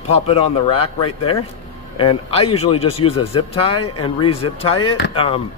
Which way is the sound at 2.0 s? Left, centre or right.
Left.